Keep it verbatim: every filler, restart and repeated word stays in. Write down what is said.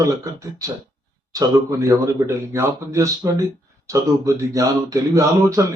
లెక్కలు తెచ్చారు. చదువుకుని యవ్వన బిడ్డలు జ్ఞాపకం చేసుకోండి. చదువు, బుద్ధి, జ్ఞానం, తెలివి, ఆలోచనలు.